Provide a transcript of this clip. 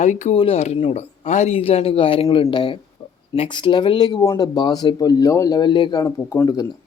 അവയ്ക്ക് പോലും അറിഞ്ഞൂടാ. ആ രീതിയിലാണ് കാര്യങ്ങളുണ്ടായത്. നെക്സ്റ്റ് ലെവലിലേക്ക് പോകേണ്ട ബാഴ്സ ഇപ്പോൾ ലോ ലെവലിലേക്കാണ് പൊയ്ക്കൊണ്ടിരിക്കുന്നത്.